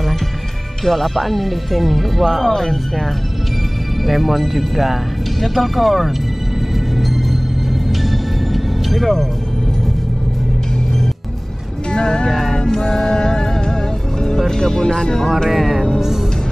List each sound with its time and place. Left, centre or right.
0.8 s speech: centre
8.9 s speech: centre
11.9 s music: centre
12.6 s speech: centre
13.1 s music: centre
14.2 s speech: centre
15.5 s speech: centre